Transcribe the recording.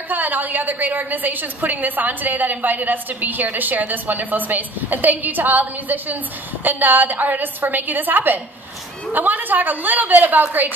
And all the other great organizations putting this on today that invited us to be here to share this wonderful space. And thank you to all the musicians and the artists for making this happen. I want to talk a little bit about Great